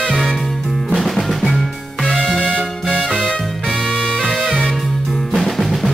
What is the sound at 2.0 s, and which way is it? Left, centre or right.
Music, centre.